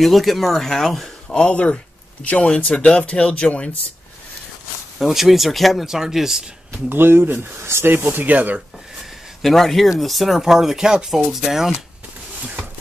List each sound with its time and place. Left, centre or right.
0.0 s speech: centre
1.3 s speech: left
4.9 s speech: centre
6.9 s speech: right
9.4 s speech: centre
12.4 s a sound: right